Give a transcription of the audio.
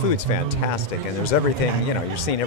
Food's fantastic, and there's everything, you know, you're seeing.